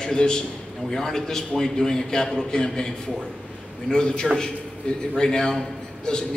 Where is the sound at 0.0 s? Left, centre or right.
Centre.